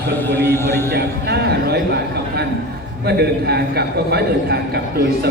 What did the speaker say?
ชลบุรีบริจาค 500 บาทครับท่าน เมื่อเดินทางกลับก็ขอให้เดินทางกลับโดยส